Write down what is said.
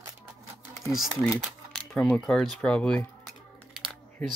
These three promo cards probably. Here's